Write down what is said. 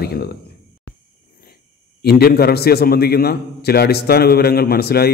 സാധിക്കുന്നത്. ഇന്ത്യൻ കറൻസിയെ സംബന്ധിക്കുന്ന ചില അടിസ്ഥാന വിവരങ്ങൾ മനസ്സിലായി.